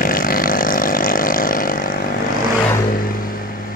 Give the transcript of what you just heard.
(no speech)